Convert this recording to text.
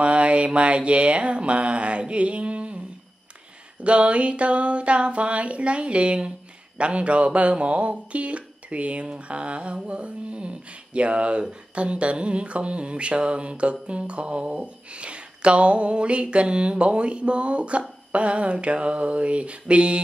Ngoài mà vẽ mà duyên, gửi thơ ta phải lấy liền, đặng rồi bơ một chiếc thuyền hạ quân. Giờ thanh tịnh không sơn cực khổ, cầu ly kinh bối bố khắp trời bi.